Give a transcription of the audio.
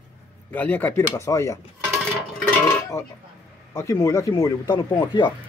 Galinha caipira, pessoal, aí, ó. Ó, ó que molho, ó que molho. Botar no pão aqui, ó.